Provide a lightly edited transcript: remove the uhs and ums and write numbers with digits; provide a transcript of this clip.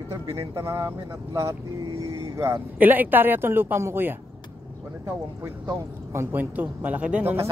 Ito, binenta na namin at lahat iwan. Ilang ektarya tong lupa mo, kuya? Ano ito, 1.2. 1.2. Malaki din, ano?